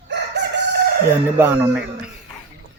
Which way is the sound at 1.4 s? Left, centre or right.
Centre.